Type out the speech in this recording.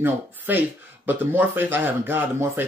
faith, but the more faith I have in God, the more faith